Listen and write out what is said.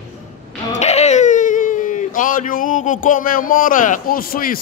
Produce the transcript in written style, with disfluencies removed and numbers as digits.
Ei, olha o Hugo comemora o suicídio.